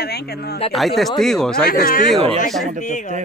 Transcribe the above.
Hay testigos, hay testigos.